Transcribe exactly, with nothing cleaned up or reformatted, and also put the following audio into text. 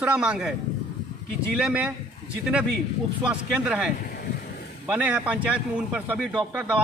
दूसरा मांग है कि जिले में जितने भी उप स्वास्थ्य केंद्र हैं बने हैं पंचायत में, उन पर सभी डॉक्टर दवा।